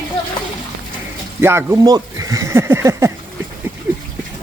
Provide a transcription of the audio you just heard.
야, 그 뭐.